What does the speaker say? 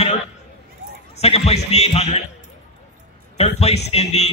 Second place in the 800. Third place in the